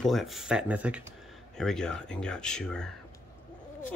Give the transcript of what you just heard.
Pull that fat mythic. Here we go. Ingot Chewer.